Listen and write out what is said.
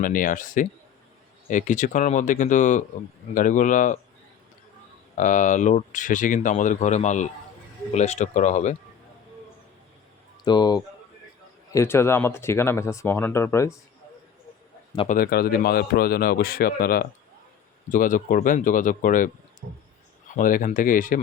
নিয়ে আসছি। এই কিছুক্ষণের মধ্যে কিন্তু গাড়িগুলো লোড শেষে কিন্তু আমাদের ঘরে মালগুলো স্টক করা হবে। তো এছাড়া আমাদের ঠিকানা মেসার্স মোহন এন্টারপ্রাইজ। আপনাদের কারো যদি মালের প্রয়োজন হয় অবশ্যই আপনারা যোগাযোগ করবেন। যোগাযোগ করে আমাদের এখান থেকে এসে।